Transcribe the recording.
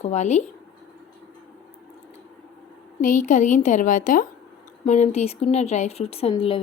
నెయ్యి కరిగిన తర్వాత మనం తీసుకున్న డ్రై ఫ్రూట్స్ అందులో.